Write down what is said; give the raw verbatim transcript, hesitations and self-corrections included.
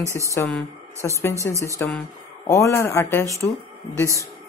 System, suspension system, all are attached to this.